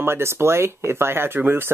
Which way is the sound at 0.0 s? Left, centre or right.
Right.